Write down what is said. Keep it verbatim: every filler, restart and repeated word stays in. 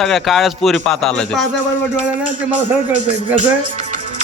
सगळ्या काळ्याच पोरी पाहत आला ते. पाहता बरोबर डोळ्यानं ते मला सगळं कळतंय कसं.